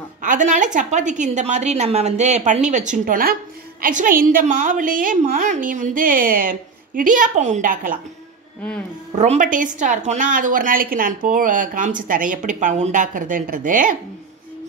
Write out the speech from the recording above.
அதனால சப்பாத்திக்கு இந்த மாதிரி நம்ம வந்து பண்ணி வச்சுட்டோம்னா, ஆக்சுவலாக இந்த மாவுலேயேம்மா நீ வந்து இடியாப்பம் உண்டாக்கலாம். ரொம்ப டேஸ்ட்டாக இருக்கும். நான் அது ஒரு நாளைக்கு நான் காமிச்சு தரேன் எப்படி உண்டாக்குறதுன்றது.